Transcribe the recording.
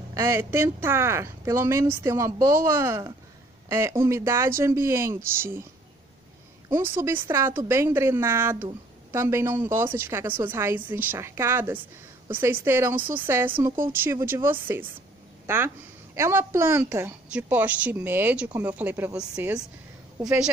Tentar pelo menos ter uma boa umidade ambiente, um substrato bem drenado, também não gosta de ficar com as suas raízes encharcadas, vocês terão sucesso no cultivo de vocês, tá? É uma planta de porte médio, como eu falei pra vocês. O